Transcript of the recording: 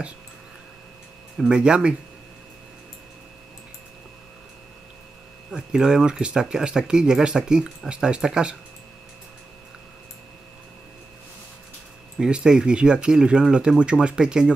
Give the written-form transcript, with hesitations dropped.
En Miami. Aquí lo vemos que está hasta aquí, llega hasta aquí, hasta esta casa. Mire este edificio aquí, lo hicieron un lote mucho más pequeño.